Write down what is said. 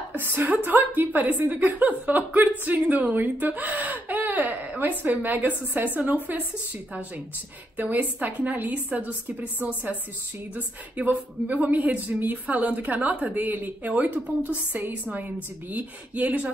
Eu tô aqui parecendo que eu não tô curtindo muito, mas foi mega sucesso, eu não fui assistir, tá, gente? Então esse tá aqui na lista dos que precisam ser assistidos, e eu vou me redimir falando que a nota dele é 8.6 no IMDb, e ele já